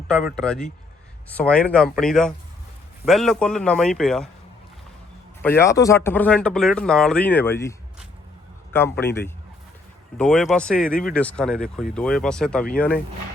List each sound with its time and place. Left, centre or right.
0.1 s speech: centre
5.4 s a man's voice: centre
10.2 s speech: centre